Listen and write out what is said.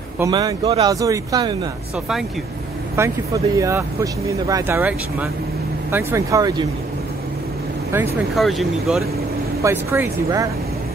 Well, man, God, I was already planning that. So thank you. Thank you for the pushing me in the right direction, man. Thanks for encouraging me. Thanks for encouraging me, God. But it's crazy, right?